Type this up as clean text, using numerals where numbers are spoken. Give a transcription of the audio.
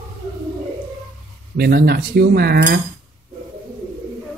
Miệng nó nhỏ xíu mà.